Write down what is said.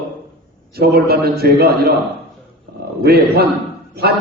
처벌받는 죄가 아니라 외환,